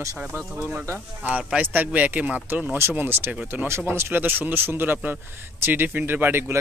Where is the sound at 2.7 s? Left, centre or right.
Right.